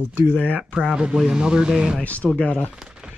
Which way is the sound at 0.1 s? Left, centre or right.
Right.